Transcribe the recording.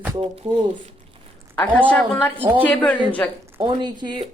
9, 10, Arkadaşlar, bunlar ikiye 11, bölünecek. 12.